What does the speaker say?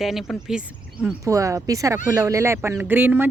त्याने पण पिसारा फुलवलेला आहे, पण ग्रीनमध्ये.